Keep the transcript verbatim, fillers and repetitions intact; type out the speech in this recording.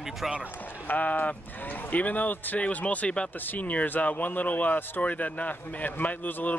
Be prouder. Uh, even though today was mostly about the seniors, uh, one little uh, story that uh, might lose a little